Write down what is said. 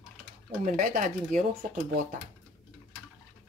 ومن بعد غادي نديروه فوق البوطه.